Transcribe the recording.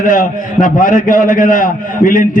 కదా, నా భార్యకు కావాలి కదా, వీళ్ళని.